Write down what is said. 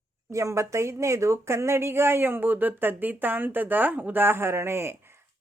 85ನೇದು, ಕನ್ನಡಿಗ ಎಂಬುದು ತದ್ಧಿತಾಂತದ ಉದಾಹರಣೆ.